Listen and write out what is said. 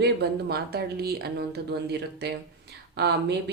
ಬಂದು ಮಾತಾಡಲಿ ಅನ್ನುವಂಥದ್ದು ಒಂದಿರುತ್ತೆ. May be.